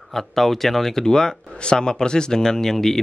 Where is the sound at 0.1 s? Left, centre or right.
Centre.